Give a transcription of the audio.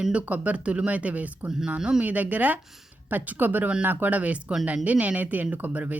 ఎండు కొబ్బరి తులుము అయితే వేసుకుంటున్నాను. మీ దగ్గర పచ్చి కొబ్బరి ఉన్నా కూడా వేసుకోండి. నేనైతే ఎండు కొబ్బరి.